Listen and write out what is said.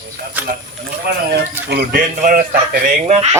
Ano naman ang kuludin naman ang startering na.